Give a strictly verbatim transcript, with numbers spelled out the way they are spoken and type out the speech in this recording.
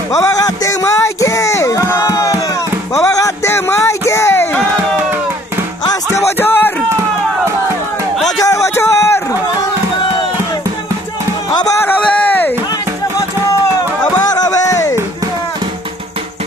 বাবা কার্তিক মাই কি, বাবা কার্তিক মাই কি। আসছে বছর বছর বছর আবার হবে, আবার হবে।